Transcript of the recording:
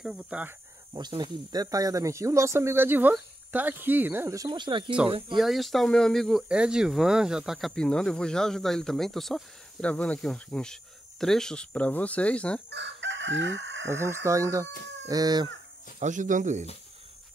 Eu vou estar mostrando aqui detalhadamente. E o nosso amigo Edvan tá aqui, né? Deixa eu mostrar aqui, né? E aí está o meu amigo Edvan, já tá capinando. Eu vou já ajudar ele também. Tô só gravando aqui uns trechos para vocês, né? E nós vamos estar ainda ajudando ele.